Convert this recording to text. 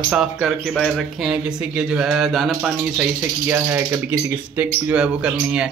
साफ़ करके बाहर रखे हैं, किसी के जो है दाना पानी सही से किया है, कभी किसी की स्टिक जो है वो करनी है।